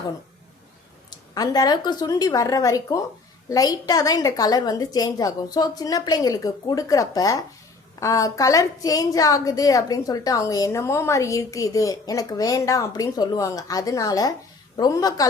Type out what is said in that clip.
ஆகணும். அந்த அளவுக்கு சுண்டி வர்ற வரைக்கும் லைட்டாக தான் இந்த கலர் வந்து சேஞ்ச் ஆகும். ஸோ சின்ன பிள்ளைங்களுக்கு கொடுக்குறப்ப கலர் சேஞ்ச் ஆகுது அப்படின்னு சொல்லிட்டு அவங்க என்னமோ மாதிரி இருக்குது, இது எனக்கு வேண்டாம் அப்படின்னு சொல்லுவாங்க. அதனால ரொம்ப.